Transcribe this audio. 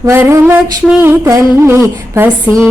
వరలక్ష్మి తల్లి పసి.